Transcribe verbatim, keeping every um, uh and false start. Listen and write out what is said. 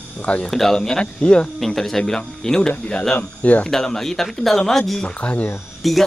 Makanya. Ke dalamnya kan? Iya. Yang tadi saya bilang, ini udah di dalam. Iya. Ke dalam lagi, tapi ke dalam lagi. Makanya. Tiga.